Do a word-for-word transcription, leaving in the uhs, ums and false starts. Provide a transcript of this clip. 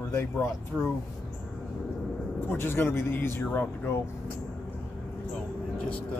They brought through, which is gonna be the easier route to go. So just uh,